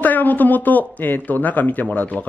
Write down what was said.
体はもともと、中見てもらうと分か